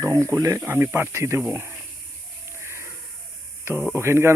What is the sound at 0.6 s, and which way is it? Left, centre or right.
Speech, right.